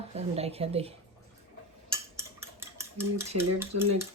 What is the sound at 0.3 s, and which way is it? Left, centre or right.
Speech, centre.